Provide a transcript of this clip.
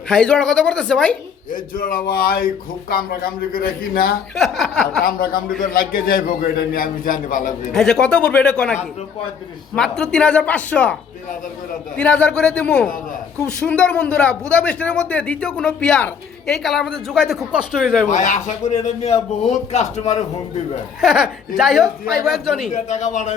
হ্যাঁ, এই জোড়া কত পড়তেছে ভাই? এই জোড়া ভাই খুব কামড়া কামড়ি করে কিনা, আর কামড়া কামড়ি করে লাগিয়ে যাইবো, এটা নিয়ে আমি জানি ভালো করে। হ্যাঁ, যে কত পড়বে এটা কোন নাকি? মাত্র 3500। মাত্র 3500। 3000 করে দেন। 3000 করে দিমু। 3000। খুব সুন্দর বন্ধুরা, বুদাপেস্টের মধ্যে দ্বিতীয় কোনো পেয়ার এই কালার মধ্যে জোগাইতে খুব কষ্ট হয়ে যায়। ভাই আশা করি এটা নিয়ে বহুত কাস্টমারে ফোন দিবে। যাই হোক, পাইবো একজনই। টাকা বাড়াই।